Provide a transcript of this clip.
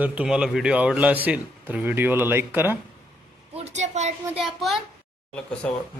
जर तुम्हाला व्हिडिओ आवडला असेल तर व्हिडिओला लाईक करा. पुढच्या पार्टमध्ये आपण तुम्हाला कसा.